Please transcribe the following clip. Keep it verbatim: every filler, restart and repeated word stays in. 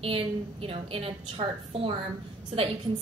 in, you know, in a chart form so that you can